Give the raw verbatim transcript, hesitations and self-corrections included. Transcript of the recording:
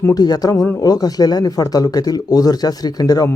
मोठी यात्रा म्हणून ओळख असलेल्या निफाड तालुक्यातील ओझरच्या श्री खंडेराव.